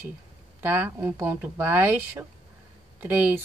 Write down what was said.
Tá? Um ponto baixo, 3